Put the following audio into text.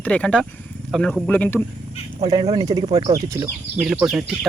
এখানটা আপনার হুকগুলো কিন্তু অল্টারনেটভাবে নিচের দিকে পয়েন্ট করা উচিত ছিল মিডল পোর্শনে ঠিকঠাক।